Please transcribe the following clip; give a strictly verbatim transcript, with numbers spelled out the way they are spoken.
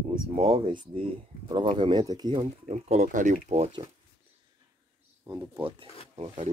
Os móveis de... Provavelmente aqui onde eu colocaria o pote, ó. Onde o pote. Colocaria.